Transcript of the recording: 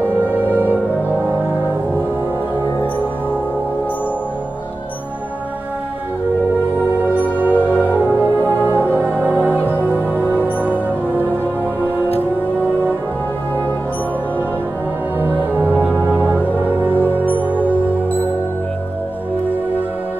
(no speech)